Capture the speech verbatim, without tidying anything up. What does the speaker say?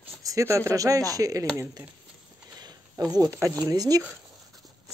Светоотражающие элементы. Вот один из них.